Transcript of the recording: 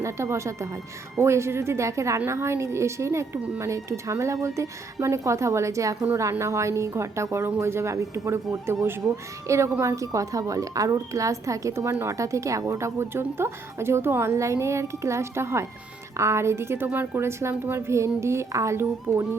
রান্নাটা বসাতে হয়। ও এসে যদি দেখে রান্না হয়নি, এসেই না একটু মানে একটু ঝামেলা বলতে মানে কথা বলে যে এখনও রান্না হয়নি, ঘরটা গরম হয়ে যাবে, আমি একটু পরে পড়তে বসবো, এরকম আর কি কথা বলে। আর ওর ক্লাস থাকে তোমার 9টা থেকে 11টা পর্যন্ত, যেহেতু অনলাইনে আর কি ক্লাসটা হয়। আর এদিকে তোমার করেছিলাম তোমার ভেন্ডি, আলু, পনির।